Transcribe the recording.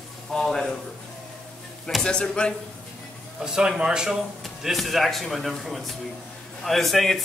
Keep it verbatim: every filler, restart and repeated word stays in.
All that over. Make sense, everybody? I was telling Marshall, this is actually my number one sweet. I was saying it's.